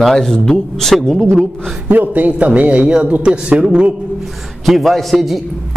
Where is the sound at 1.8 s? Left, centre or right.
Right; by 3.9 s centre.